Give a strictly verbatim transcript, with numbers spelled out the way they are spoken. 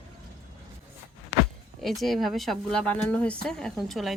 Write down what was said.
এই যে এভাবে সবগুলা বানানো হয়েছে, এখন চুলায়।